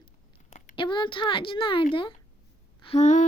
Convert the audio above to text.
E bunun tacı nerede? Ha.